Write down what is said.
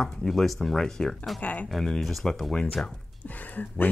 You lace them right here. Okay. And then you just let the wings out.